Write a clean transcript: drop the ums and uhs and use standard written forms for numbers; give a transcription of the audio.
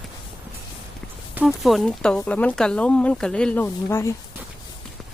มันฝนตกแล้วมันก็ล่มมันก็เลยหล่นไว้